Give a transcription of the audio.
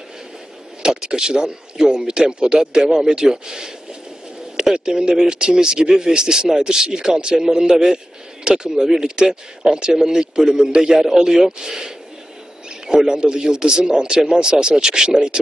Taktik açıdan yoğun bir tempoda devam ediyor. Evet, demin de belirttiğimiz gibi Wesley Sneijder ilk antrenmanında ve takımla birlikte antrenmanın ilk bölümünde yer alıyor. Hollandalı Yıldız'ın antrenman sahasına çıkışından itibaren.